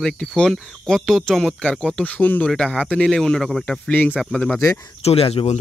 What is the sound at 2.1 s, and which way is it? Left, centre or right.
Speech, left.